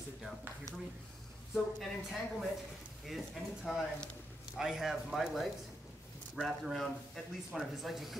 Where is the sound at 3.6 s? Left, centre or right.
Centre.